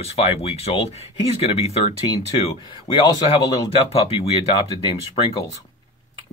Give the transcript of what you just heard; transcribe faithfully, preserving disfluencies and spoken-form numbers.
Was five weeks old. He's gonna be thirteen too. We also have a little deaf puppy we adopted named Sprinkles.